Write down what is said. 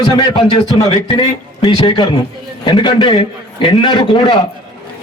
కోసమే పనిచేస్తున్న వ్యక్తిని మీ శేఖర్ను. ఎందుకంటే ఎన్నడూ కూడా.